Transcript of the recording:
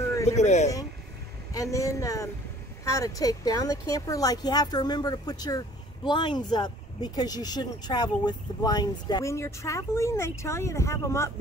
Look at that. And then how to take down the camper. Like you have to remember to put your blinds up because you shouldn't travel with the blinds down. When you're traveling, they tell you to have them up.